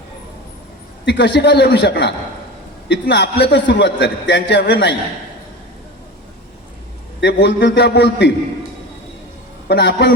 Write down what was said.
ती कशी काय लढू शकणार? इथून आपल्यातच सुरुवात झाली, त्यांच्याकडे नाही. ते बोलतील त्या बोलतील, पण आपण.